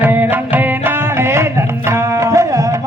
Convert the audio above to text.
நன்னே நானே நன்னா.